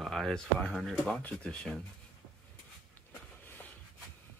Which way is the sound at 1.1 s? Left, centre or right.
Centre.